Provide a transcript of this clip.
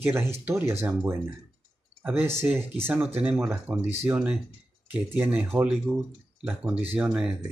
Que las historias sean buenas. A veces quizá no tenemos las condiciones que tiene Hollywood, las condiciones.